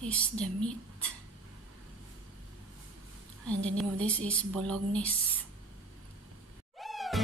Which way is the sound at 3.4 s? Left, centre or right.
Centre.